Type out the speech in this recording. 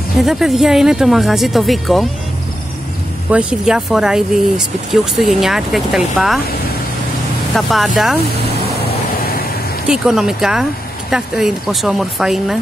Εδώ, παιδιά, είναι το μαγαζί το Βίκο, που έχει διάφορα είδη σπιτιού, χριστουγεννιάτικα κτλ. Τα πάντα και οικονομικά. Κοιτάξτε πόσο όμορφα είναι.